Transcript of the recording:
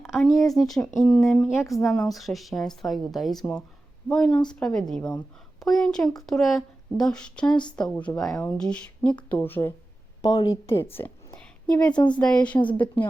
A nie jest niczym innym jak znaną z chrześcijaństwa i judaizmu wojną sprawiedliwą, pojęciem, które dość często używają dziś niektórzy politycy. Nie wiedząc, zdaje się zbytnio.